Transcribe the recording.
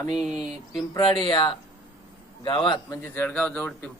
आम्ही पिंपराडे या गावात, म्हणजे जळगावजवळ.